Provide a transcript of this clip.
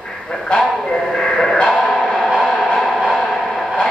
Сверкание, сверкание.